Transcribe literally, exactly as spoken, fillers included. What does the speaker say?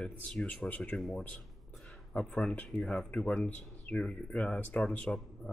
It's used for switching modes. Up front you have two buttons, uh, start and stop.